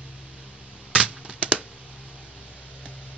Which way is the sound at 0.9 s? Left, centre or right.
Right.